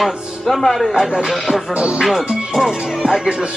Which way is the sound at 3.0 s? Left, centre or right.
Right.